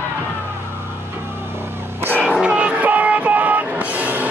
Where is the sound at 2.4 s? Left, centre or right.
Centre.